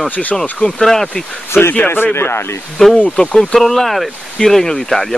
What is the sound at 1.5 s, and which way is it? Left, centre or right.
Speech, left.